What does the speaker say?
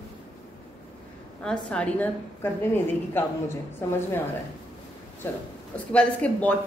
आज साड़ी ना करने नहीं देगी काम मुझे, समझ में आ रहा है। चलो उसके बाद इसके।